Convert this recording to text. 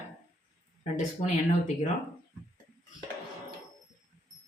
2 spoon எண்ணெய் ஊற்றிக்கிறோம்.